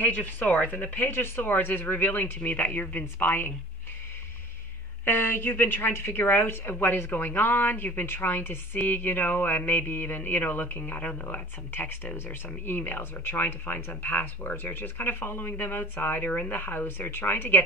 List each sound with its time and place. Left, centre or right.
0.0 s a woman's voice: left
5.0 s a woman's voice: left